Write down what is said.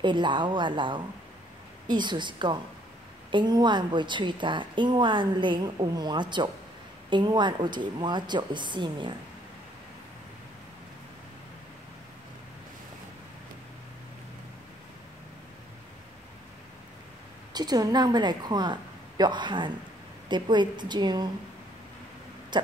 会流啊流，意思是讲，永远袂喙焦，永远灵有满足，永远有一个满足的生命。这阵咱欲来看约翰第8章。